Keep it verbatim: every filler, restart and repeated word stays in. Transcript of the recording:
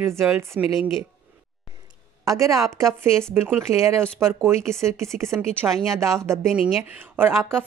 Results मिलेंगे। अगर आपका फेस बिल्कुल क्लियर है, उस पर कोई किसी किसी किस्म की छाइयाँ, दाग धब्बे नहीं है और आपका।